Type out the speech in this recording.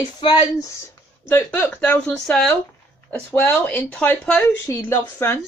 A Friends notebook that was on sale as well in Typo. She loves Friends.